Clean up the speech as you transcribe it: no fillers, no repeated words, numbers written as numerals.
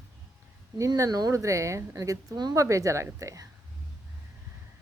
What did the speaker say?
ನಿನ್ನ ನೋಡಿದ್ರೆ ನನಗೆ ತುಂಬ ಬೇಜಾರಾಗುತ್ತೆ.